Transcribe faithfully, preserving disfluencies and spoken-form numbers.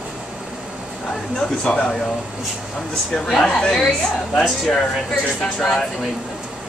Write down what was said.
I didn't know this Good talk. about y'all. I'm discovering new Yeah, there we things. go. Last year I ran the turkey First on trot. Mad City. And we.